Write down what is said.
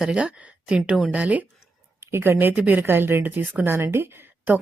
తింటూ ఉండాలి. ఇక్కడ నేతి బీరకాయలు 2 తీసుకున్నానండి.